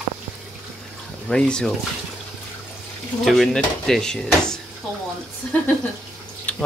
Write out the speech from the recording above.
Razel doing the dishes. For once.